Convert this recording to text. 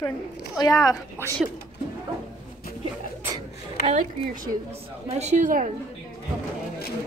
Oh yeah. Oh shoot. I like your shoes. My shoes are okay.